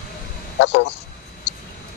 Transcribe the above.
ครับผม